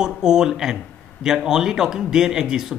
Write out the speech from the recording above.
For all n. They are only talking there exists. So